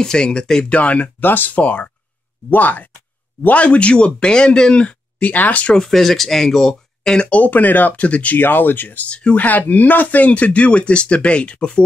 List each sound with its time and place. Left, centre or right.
0.0 s speech: centre
0.7 s speech: left
1.2 s speech: left
5.8 s speech: centre; by 8.4 s left
8.4 s speech: left
9.1 s speech: left